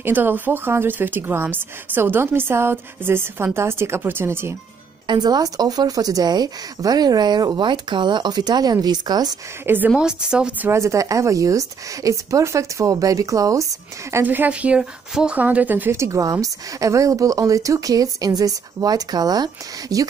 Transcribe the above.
In total 450 grams. So don't miss out this fantastic opportunity. And the last offer for today, very rare white color of Italian viscose, is the most soft thread that I ever used. It's perfect for baby clothes. And we have here 450 grams, available only two kits in this white color. You